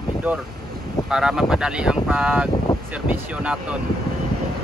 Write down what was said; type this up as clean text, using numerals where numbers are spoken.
Midor para mapadali ang pagserbisyo naton.